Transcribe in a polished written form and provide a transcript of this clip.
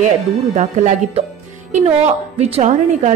ದೂರು ದಾಖಲಾಗಿತ್ತು. ಇನ್ನು ವಿಚಾರಣೆಗಾಗಿ.